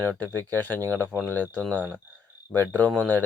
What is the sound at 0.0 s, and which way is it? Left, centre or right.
Speech, centre.